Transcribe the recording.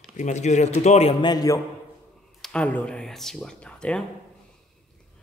Prima di chiudere il tutorial, meglio. Allora ragazzi, guardate.